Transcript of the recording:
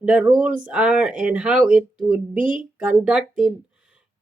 the rules are and how it would be conducted.